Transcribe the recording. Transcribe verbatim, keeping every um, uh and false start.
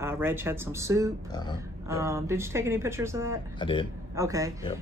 Uh, Reg had some soup. Uh-huh. Um, did you take any pictures of that? I did. Okay. Yep.